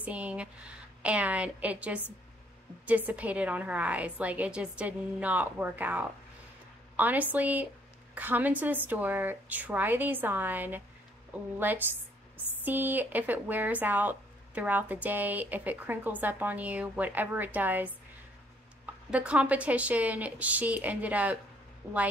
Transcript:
And it just dissipated on her eyes. Like, it just did not work out. Honestly, come into the store, try these on. Let's see if it wears out throughout the day, if it crinkles up on you, whatever it does. The competition, she ended up liking.